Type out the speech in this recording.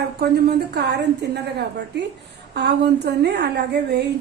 కొంతమంది కారం తినరు కాబట్టి ఆ వంతుని అలాగే.